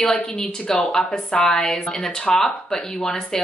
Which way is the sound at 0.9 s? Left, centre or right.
Centre.